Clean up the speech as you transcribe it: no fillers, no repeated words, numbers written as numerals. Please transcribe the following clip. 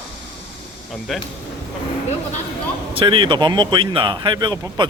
안 돼? 매운 거 다시 줘? 체리 너 밥 먹고 있나? 할배가 바빠.